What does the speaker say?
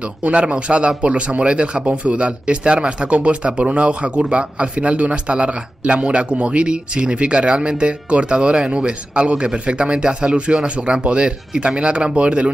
Un arma usada por los samuráis del Japón feudal. Este arma está compuesta por una hoja curva al final de una asta larga. La Murakumogiri significa realmente cortadora de nubes, algo que perfectamente hace alusión a su gran poder y también al gran poder del